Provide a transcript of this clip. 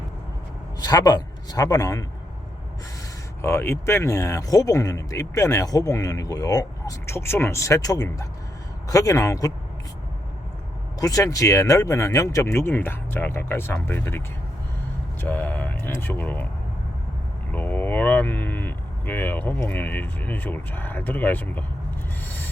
4번은 잎변의 호복륜입니다. 잎변의 호복륜이고요. 촉수는 세 촉입니다. 크기는 9cm에 넓이는 0.6입니다. 자, 가까이서 한번 보여드릴게요. 자, 이런 식으로 노란 호복륜이 이런 식으로 잘 들어가 있습니다.